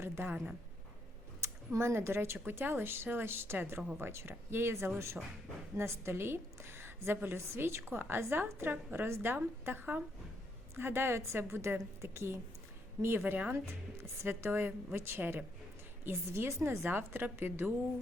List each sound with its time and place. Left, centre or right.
0.2 s a woman's voice: right
1.4 s a woman's voice: right